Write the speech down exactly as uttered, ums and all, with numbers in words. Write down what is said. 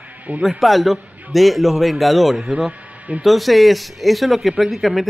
un respaldo de los Vengadores, ¿no? Entonces, eso es lo que prácticamente